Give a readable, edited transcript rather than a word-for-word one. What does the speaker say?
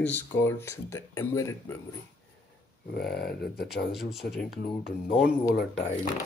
Is called the embedded memory, where the transducer include non-volatile.